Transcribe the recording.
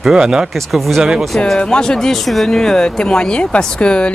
Peu, Anna, qu'est-ce que vous avez ressenti? Moi, je dis, je suis venue témoigner parce que.